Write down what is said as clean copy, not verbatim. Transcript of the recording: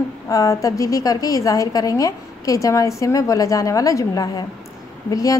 तब्दीली करके ये ज़ाहिर करेंगे कि जमा इस्म में बोला जाने वाला जुमला है। बिल्लियाँ।